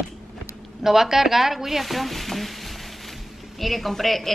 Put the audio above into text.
No va a cargar, William, creo. Mire, compré.